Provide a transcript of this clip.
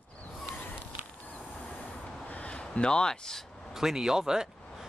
Nice, plenty of it.